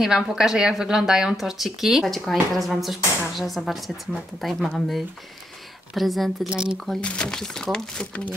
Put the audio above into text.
I Wam pokażę, jak wyglądają torciki. Słuchajcie, kochani, teraz Wam coś pokażę. Zobaczcie, co my tutaj mamy. Prezenty dla Nikoli. To wszystko, co tu jest.